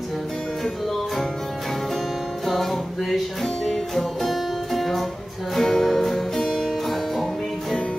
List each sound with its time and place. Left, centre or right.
2.4 s music: centre